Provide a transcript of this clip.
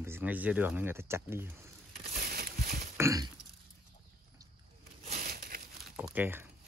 Ngay giữa đường người ta chặt đi. Có ke.